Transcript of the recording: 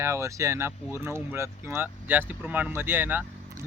ह्या वर्षी आहे ना पूर्ण उंबळत किंवा जास्ती प्रमाणामध्ये आहे ना.